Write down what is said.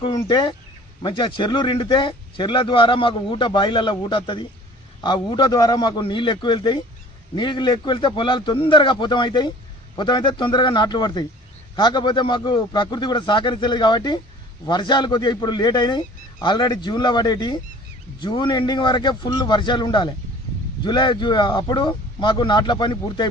ఉంటే మంచిగా చెర్లు నిండితే చెర్ల ద్వారా మాకు ఊట బాయిలలో ఊట వస్తుంది. ఆ ఊట ద్వారా మాకు నీళ్ళు ఎక్కువ వెళ్తాయి. నీళ్ళు ఎక్కువ వెళ్తే పొలాలు తొందరగా పొతం అవుతాయి. పొతం అయితే తొందరగా నాట్లు పడతాయి. కాకపోతే మాకు ప్రకృతి కూడా సహకరించలేదు కాబట్టి వర్షాలు కొద్దిగా ఇప్పుడు లేట్ అయినాయి. ఆల్రెడీ జూన్లో పడేటి జూన్ ఎండింగ్ వరకే ఫుల్ వర్షాలు ఉండాలి. జూలై అప్పుడు మాకు నాట్ల పని పూర్తి.